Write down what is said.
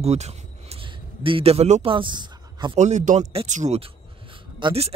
Good. The developers have only done earth road, and this